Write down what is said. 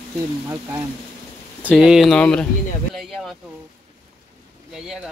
Sí, mal caemos. Sí, no, hombre. Le llevan su... Le llega.